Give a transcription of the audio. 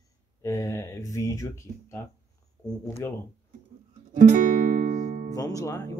vídeo aqui, tá? Com o violão. Vamos lá.